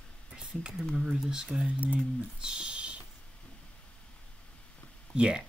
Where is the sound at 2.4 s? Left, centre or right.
Centre.